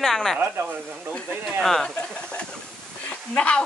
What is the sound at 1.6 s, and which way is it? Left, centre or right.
Speech, centre.